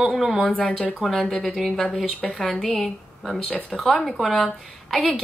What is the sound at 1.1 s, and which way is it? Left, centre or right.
A woman's voice, centre.